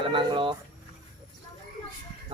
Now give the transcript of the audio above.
Lamang lo.